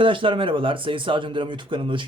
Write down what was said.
Arkadaşlar merhabalar. Sayısalcının Dramı YouTube kanalına hoş